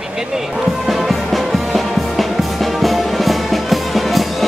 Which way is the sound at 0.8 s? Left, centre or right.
Centre.